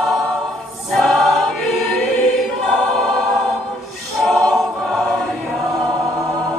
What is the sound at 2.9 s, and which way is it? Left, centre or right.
Choir, centre.